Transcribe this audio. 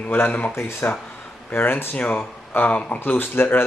Wala naman kayo sa parents nyo, ang close.